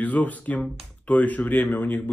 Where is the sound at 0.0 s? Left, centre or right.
Left.